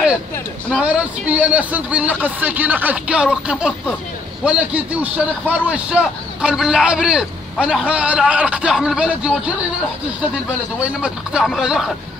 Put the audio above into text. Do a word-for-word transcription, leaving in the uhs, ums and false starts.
نهار سبيا أنا سنت بين نقص السكينة قد كار وقيم أسطر، ولكن تي وشا نخفار وشا قلب العبريد. أنا اقتحم البلدي وجري نحتج ذي البلد، وإنما تقتحم غير داخل.